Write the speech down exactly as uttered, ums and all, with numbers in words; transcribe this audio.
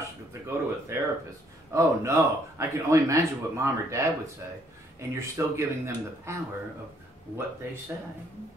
To go to a therapist. Oh no, I can only imagine what mom or dad would say. And you're still giving them the power of what they say.